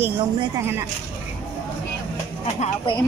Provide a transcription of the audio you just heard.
หญิงลงด้วยแต่งั้นอะ แต่ขาเอาไป